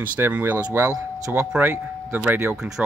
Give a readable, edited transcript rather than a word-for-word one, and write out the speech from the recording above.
Steering wheel as well to operate the radio control.